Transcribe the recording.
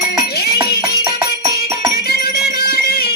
ಏ ಈಗಿನ ಮಂದಿ ನುಡಿ ನೋಡಿ.